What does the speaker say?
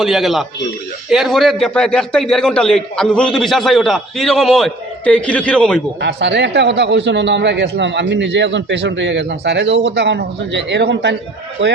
লিয়া গেলা। এরপরে প্রায় 1 থেকে 1.5 ঘন্টা লেট। আমি উপযুক্ত বিচার চাই। ওটা কীরকম হয় তে কীরকম হইব? আর স্যারে একটা কথা কইছেন না, আমরা গেছিলাম, আমি নিজে একজন পেশেন্ট হয়ে গেছিলাম। স্যারে যে ও কথা কইছেন যে এরকম তাই।